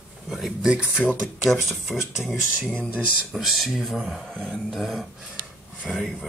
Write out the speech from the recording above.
Very big filter caps, the first thing you see in this receiver, and very, very